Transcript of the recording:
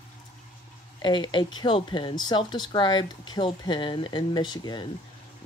A kill pin, self-described kill pin in Michigan.